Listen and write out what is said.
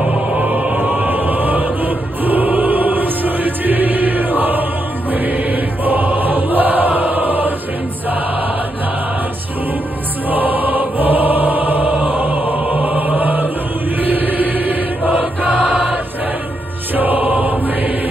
Душу й тіло ми положим за нашу свободу і покажем, що ми.